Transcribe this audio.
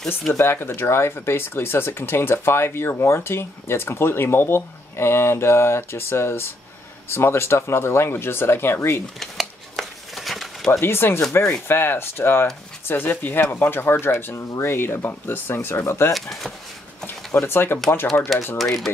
This is the back of the drive. It basically says it contains a 5-year warranty. It's completely mobile, and it just says some other stuff in other languages that I can't read. But these things are very fast. It says if you have a bunch of hard drives in RAID, I bumped this thing, sorry about that. But it's like a bunch of hard drives in RAID.